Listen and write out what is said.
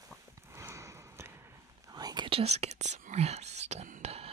We could just get some rest and.